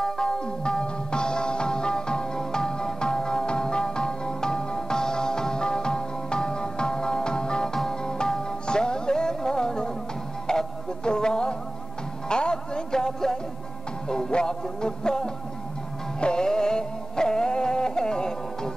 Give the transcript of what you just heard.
Sunday morning, up with the lark. I think I'll take a walk in the park. Hey, hey, hey.